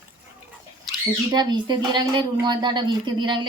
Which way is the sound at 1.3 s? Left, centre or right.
Centre.